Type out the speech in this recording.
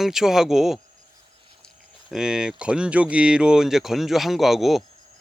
상초하고 건조기로 이제 건조한 거하고.